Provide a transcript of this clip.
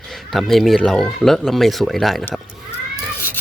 ทำให้มีดเราเลอะและไม่สวยได้นะครับ